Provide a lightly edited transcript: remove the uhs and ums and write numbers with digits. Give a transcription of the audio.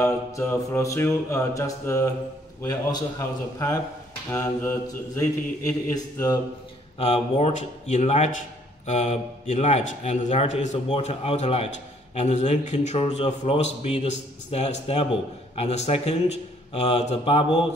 The Flosell we also have the pipe, and it is the water inlet, and that is the water outlet, and then control the flow speed stable. And the second, the bubble.